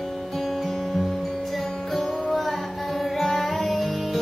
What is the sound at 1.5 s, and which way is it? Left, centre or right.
Music, centre.